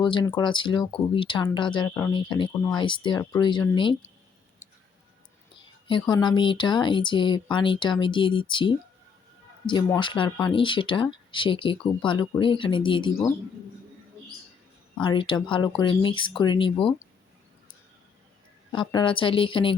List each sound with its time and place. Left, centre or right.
0.0 s speech: centre
5.9 s speech: centre
15.0 s speech: left
18.7 s speech: centre